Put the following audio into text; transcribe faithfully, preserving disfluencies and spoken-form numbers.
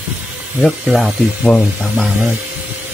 Rất là tuyệt vời các bạn ơi.